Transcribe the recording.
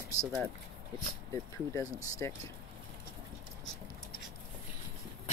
So that their poo doesn't stick.